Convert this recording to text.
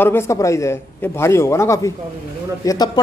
रुपये इसका प्राइस है। ये भारी होगा ना काफ़ी। ये तब।